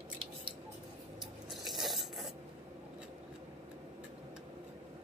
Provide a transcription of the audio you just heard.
(no speech)